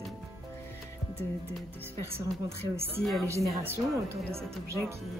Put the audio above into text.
De faire se rencontrer aussi les générations autour de cet objet qui